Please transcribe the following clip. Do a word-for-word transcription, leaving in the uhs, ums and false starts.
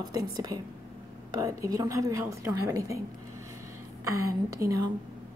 Things to pay. But if you don't have your health, you don't have anything. And, you know,